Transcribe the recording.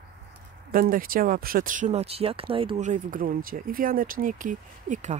Będę chciała przetrzymać jak najdłużej w gruncie i wianeczniki, i